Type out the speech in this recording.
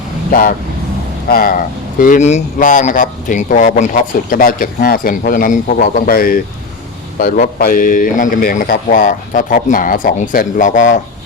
จาก พื้นล่างนะครับ ถึงตัวบน top สุดก็ได้ 75 เซนเพราะฉะนั้นพวกเราต้องไป ลดไปนั่นกันเองนะครับ ว่าถ้า top หนา 2 เซนเราก็